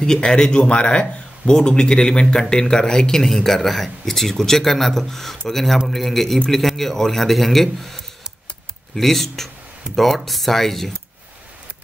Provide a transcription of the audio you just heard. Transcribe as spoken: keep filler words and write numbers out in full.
कि एरे जो हमारा है वो duplicate element contain कर रहा है कि नहीं कर रहा है, इस चीज़ को चेक करना था। तो अगेन यहाँ पर हम लिखेंगे इफ लिखेंगे और यहाँ देखेंगे list dot size.